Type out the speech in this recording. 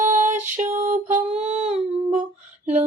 శుభంబు.